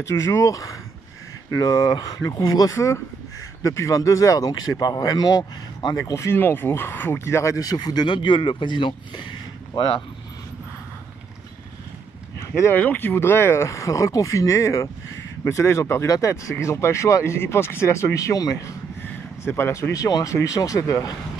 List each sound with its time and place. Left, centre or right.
0.0 s speech: left
2.7 s speech: left
5.9 s speech: left
6.3 s speech: left
12.7 s speech: left
19.4 s speech: left